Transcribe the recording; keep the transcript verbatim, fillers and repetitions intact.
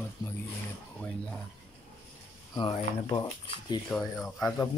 At mag-iingat po kayong lahat. Oh, ayan na po si Tito. Oh, cut off.